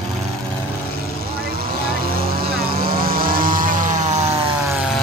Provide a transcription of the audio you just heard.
White flag comes out. One lap to go.